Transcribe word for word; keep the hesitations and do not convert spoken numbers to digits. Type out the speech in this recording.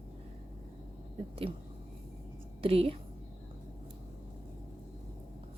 Three.